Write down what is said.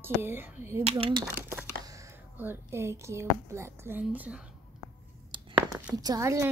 ये ब्राउन और एक ये ब्लैक लेंस। चार।